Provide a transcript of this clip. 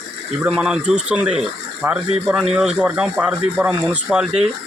ఇప్పుడు మనం చూస్తుంది పార్వతీపురం నియోజకవర్గం, పార్వతీపురం మున్సిపాలిటీ.